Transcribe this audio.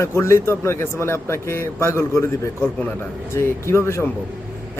করলেই তো আপনার কাছে মানে আপনাকে পাগল করে দিবে কল্পনাটা, যে কিভাবে সম্ভব।